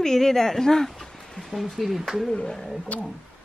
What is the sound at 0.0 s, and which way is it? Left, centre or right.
Speech, centre.